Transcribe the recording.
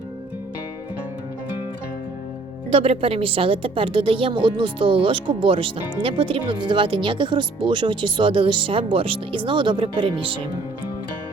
Добре перемішали. Тепер додаємо 1 столову ложку борошна. Не потрібно додавати ніяких розпушувачів, соди, лише борошно. І знову добре перемішуємо.